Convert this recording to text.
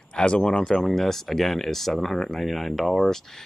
As of when I'm filming this, again, is $799.